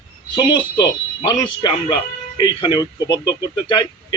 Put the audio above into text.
সমস্ত মানুষকে আমরা এইখানে ঐক্যবদ্ধ করতে চাই।